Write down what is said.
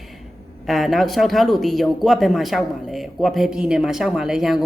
နောက်လျှောက်ထားလိုသည့်ရုံးကိုကဘယ်မှာလျှောက်မှာလဲ၊ကိုကဘယ်ပြည်နယ်မှာလျှောက်မှာလဲ၊ရန်ကုန်။